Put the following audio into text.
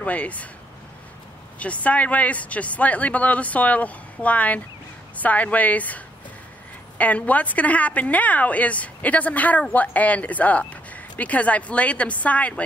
Sideways. Just sideways, just slightly below the soil line, sideways. And what's going to happen now is it doesn't matter what end is up because I've laid them sideways.